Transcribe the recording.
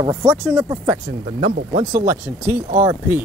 Reflection of perfection, the number one selection, TRP.